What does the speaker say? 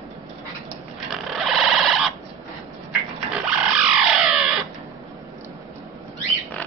(no speech)